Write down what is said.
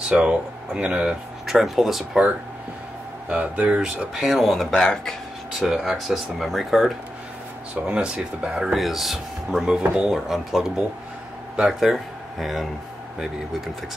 So I'm gonna try and pull this apart. There's a panel on the back to access the memory card. So I'm gonna see if the battery is removable or unpluggable back there, and maybe we can fix